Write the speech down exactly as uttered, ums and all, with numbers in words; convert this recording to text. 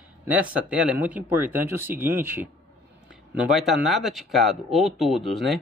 Nessa tela é muito importante o seguinte, não vai estar nada ticado, ou todos, né?